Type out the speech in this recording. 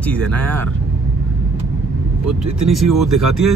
चीज है ना यार, वो इतनी सी वो दिखाती है।